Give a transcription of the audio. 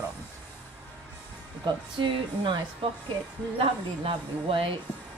We've got two nice pockets, lovely, lovely weight.